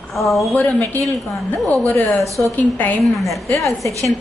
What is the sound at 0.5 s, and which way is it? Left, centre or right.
Speech, left.